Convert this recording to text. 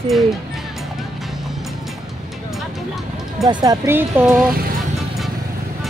Basta prito.